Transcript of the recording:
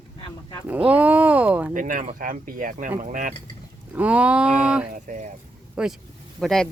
น้ำมะขาม โอ้ เป็นน้ำมะขามเปียก น้ำหมากนัด อ๋อ แซ่บ โอ้ย บ่ได้